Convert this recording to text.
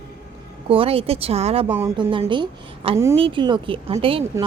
కూర అయితే చాలా బాగుంటుందండి. అన్నిటిలోకి అంటే.